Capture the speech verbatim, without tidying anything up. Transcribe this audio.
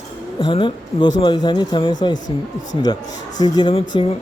하는 로스마린산이 다면서 있습니다. 들기름은 지금.